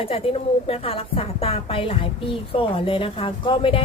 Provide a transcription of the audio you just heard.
หลังจากที่น้องมุกนะคะ รักษาตาไปหลายปีก่อนเลยนะคะ ก็ไม่ได้